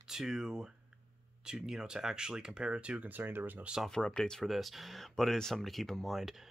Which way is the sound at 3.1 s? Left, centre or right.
Right.